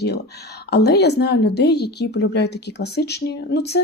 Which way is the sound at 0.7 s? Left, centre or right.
Left.